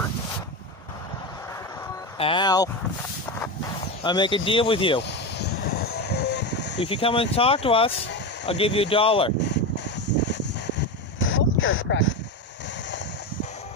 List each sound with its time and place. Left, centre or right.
2.1 s speech: left
4.0 s speech: centre
5.0 s vehicle: left
6.8 s speech: left
9.9 s a sound: left